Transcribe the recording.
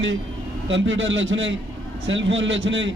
కంప్యూటర్లు వచ్చినాయి, సెల్ ఫోన్లు వచ్చినాయి.